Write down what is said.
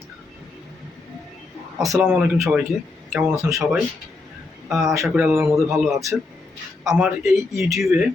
আসসালামু আলাইকুম সবাইকে, কেমন আছেন সবাই? আশা করি আল্লাহর মধ্যে ভালো আছেন। আমার এই ইউটিউবে।